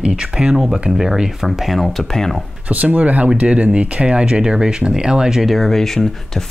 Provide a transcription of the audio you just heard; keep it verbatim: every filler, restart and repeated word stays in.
Each panel, but can vary from panel to panel. So similar to how we did in the K I J derivation and the L I J derivation, to